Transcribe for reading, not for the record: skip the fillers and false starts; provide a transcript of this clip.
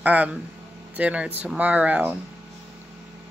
dinner tomorrow.